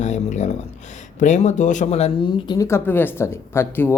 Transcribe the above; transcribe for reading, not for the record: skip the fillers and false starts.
న్యాయములు గలవని. ప్రేమ దోషములన్నిటినీ కప్పివేస్తుంది. ప్రతి.